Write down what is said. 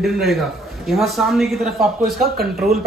रहेगा। यहाँ सामने की तरफ आपको इसका कंट्रोल।